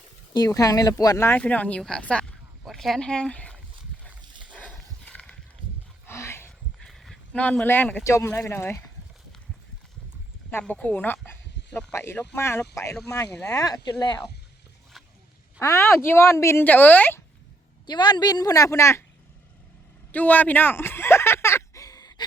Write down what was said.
หิ้วข้างนี่ละปวดหลายพี่น้อง หิ้วข้างซ้าย ปวดแขนแฮง โอ้ย นอนมื้อแลงน่ะก็จ่มเลยพี่น้องเอ้ย นับบ่คู่เนาะ หลบไปหลบมา หลบไปหลบมาอยู่แล้ว จนแล้ว อ้าว จีวรบินจ้ะเอ้ย จีวรบินพุ้นน่ะ พุ้นน่ะ จั่วพี่น้อง